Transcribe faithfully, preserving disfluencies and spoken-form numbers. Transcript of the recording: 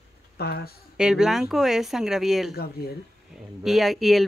Paz. El blanco es San Gabriel. Gabriel. Y, y el